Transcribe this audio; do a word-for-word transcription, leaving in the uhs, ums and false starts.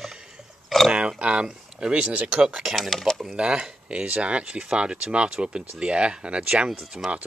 Now, um, the reason there's a Coke can in the bottom there is I actually fired a tomato up into the air and I jammed the tomato.